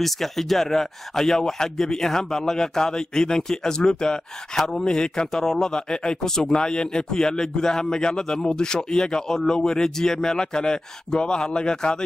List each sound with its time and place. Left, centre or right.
0.0 s a man's voice: centre